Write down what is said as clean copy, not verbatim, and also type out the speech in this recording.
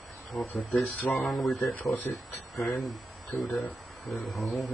Also this one we deposit into the little hole.